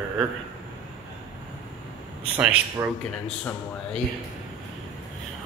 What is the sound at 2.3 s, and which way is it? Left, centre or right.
Speech, centre.